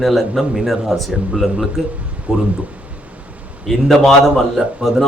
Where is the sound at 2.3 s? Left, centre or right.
Right.